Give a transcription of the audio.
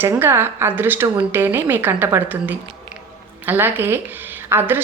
నిజంగా అదృష్టం ఉంటేనే మీ కంటపడుతుంది. అలాగే అదృష్టం.